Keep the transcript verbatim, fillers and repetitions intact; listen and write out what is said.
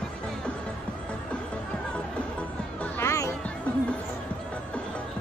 Hi!